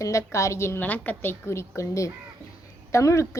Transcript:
சொந்தக்காரியின் வணக்கத்தை கூறிக்கொண்டு, தமிழுக்கு.